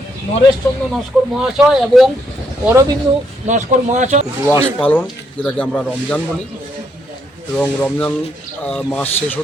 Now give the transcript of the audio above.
নরেশচন্দ্র নস্কর মহাশয় এবং অরবিন্দ নস্কর মহাশয়। উপবাস পালন, যেটাকে আমরা রমজান বলি, এবং রমজান মাস শেষ।